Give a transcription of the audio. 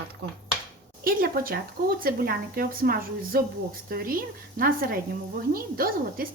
І для початку цибуляники обсмажую з обох сторін на середньому вогні до золотистого.